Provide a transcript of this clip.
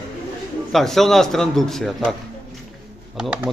Так, це у нас трансдукція, так. А ну,